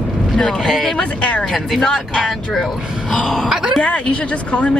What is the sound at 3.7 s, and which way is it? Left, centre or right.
A woman's voice, left.